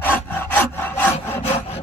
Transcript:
(no speech)